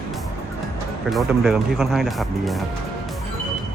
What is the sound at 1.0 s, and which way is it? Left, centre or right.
Speech, centre.